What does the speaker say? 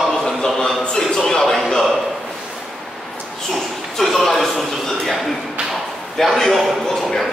过程中呢，最重要的一个数，最重要的数就是良率啊。良率有很多种良。